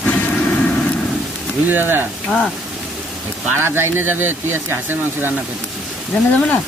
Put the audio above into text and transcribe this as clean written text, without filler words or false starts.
বুঝলি দাদা? হ্যাঁ। পাড়া যাই না যাবে, তুই আজকে হাঁসের মাংস রান্না করতেছিস। জানা যাবে না?